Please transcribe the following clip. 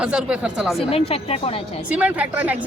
हजार रुपये खर्च लावलेला आहे. सिमेंट फॅक्टऱ्या कोणाच्या आहेत? Cement factory.